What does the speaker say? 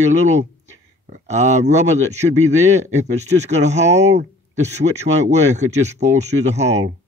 A little rubber that should be there. If it's just got a hole, the switch won't work. It just falls through the hole.